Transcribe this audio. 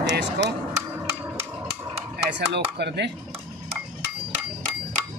इसको ऐसा लॉक कर दें।